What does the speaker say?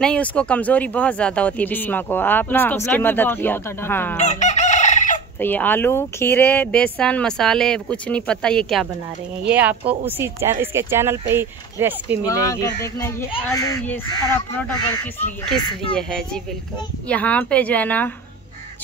नहीं, उसको कमज़ोरी बहुत ज़्यादा होती है बिस्मा को, आप ना उसकी मदद किया। हाँ, तो ये आलू, खीरे, बेसन, मसाले, कुछ नहीं पता ये क्या बना रही हैं। ये आपको उसी इसके चैनल पे ही रेसिपी मिलेगी। देखना ये आलू, ये सारा प्रोटोकॉल किस लिए है। जी बिल्कुल। यहाँ पे जो है ना।